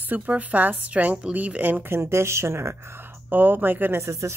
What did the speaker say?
Super Fast Strength Leave-In Conditioner. Oh my goodness, is this